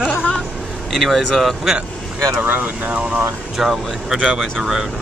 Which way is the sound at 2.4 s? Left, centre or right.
Right.